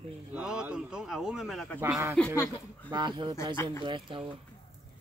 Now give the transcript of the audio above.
No, tontón, ahúmeme la cachucha. Va, se lo está diciendo esta vos.